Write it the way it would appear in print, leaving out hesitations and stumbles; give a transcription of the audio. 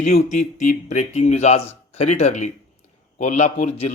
दिली होती ती ब्रेकिंग न्यूज आज खरी ठरली. कोल्हापूर जिल्हा.